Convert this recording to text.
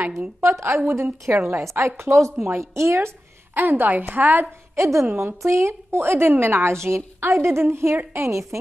But I wouldn't care less. I closed my ears and I had إذن من طين وإذن من عجين. I didn't hear anything.